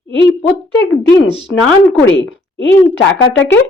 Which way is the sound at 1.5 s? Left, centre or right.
Left.